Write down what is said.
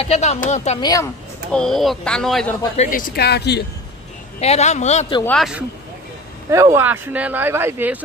Aqui é da Manta mesmo? Ô, tá nós, eu não posso perder esse carro aqui. É da Manta, eu acho. Eu acho, né? Nós vai ver.